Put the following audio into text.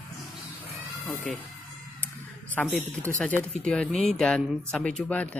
Oke, sampai begitu saja di video ini dan sampai jumpa.